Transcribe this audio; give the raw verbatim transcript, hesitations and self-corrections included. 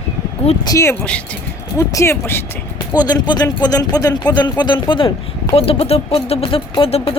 গুছিয়ে বসেছে, গুছিয়ে বসেছে। পদন পদন পদন পদন পদন পদন পদন পদ পদ পদ পদ পদ পদ।